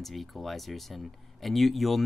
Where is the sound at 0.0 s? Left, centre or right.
Centre.